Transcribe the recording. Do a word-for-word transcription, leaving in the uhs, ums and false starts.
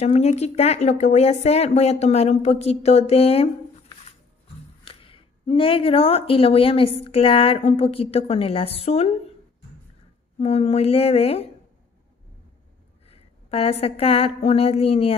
Muñequita, lo que voy a hacer, voy a tomar un poquito de negro y lo voy a mezclar un poquito con el azul, muy muy leve, para sacar unas líneas.